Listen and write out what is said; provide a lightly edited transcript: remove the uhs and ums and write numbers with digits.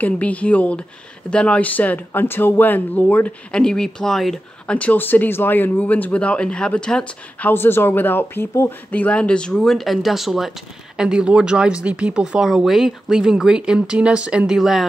And be healed. Then I said, Until when, Lord? And he replied, Until cities lie in ruins without inhabitants, houses are without people, the land is ruined and desolate. And the Lord drives the people far away, leaving great emptiness in the land.